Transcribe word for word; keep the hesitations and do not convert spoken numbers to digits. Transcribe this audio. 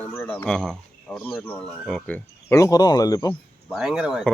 ആ ഹാ അവിടെ നിന്ന് വരുന്ന വെള്ളമാണ്. ഓക്കെ, വെള്ളം കുറവാണല്ലോ ഇപ്പം? ഭയങ്കരമായി.